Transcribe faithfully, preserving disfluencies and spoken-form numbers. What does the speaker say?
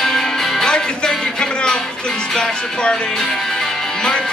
I'd like to thank you coming out to this bachelor party. My